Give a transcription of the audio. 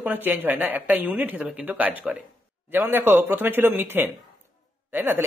কোনো চেঞ্জ হয় না, একটা ইউনিট হিসেবে কিন্তু কাজ করে। যেমন দেখো, প্রথমে ছিল মিথেন, তাই না? তাহলে